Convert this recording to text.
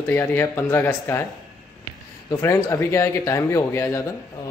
तैयारी है 15 अगस्त का है। तो फ्रेंड्स अभी क्या है कि टाइम भी हो गया है ज़्यादा।